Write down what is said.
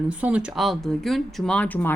Sonuç aldığı gün cuma, cumartesi.